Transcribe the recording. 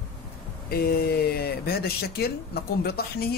بهذا الشكل، نقوم بطحنه.